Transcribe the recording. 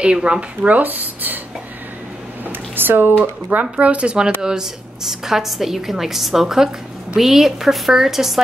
A rump roast. So rump roast is one of those cuts that you can like slow cook. We prefer to slice.